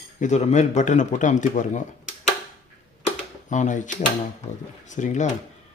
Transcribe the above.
இதோட மேல் பட்டனை போட்டு அமுத்தி பாருங்கள். ஆன் ஆயிடுச்சு, ஆன் ஆகாது. சரிங்களா?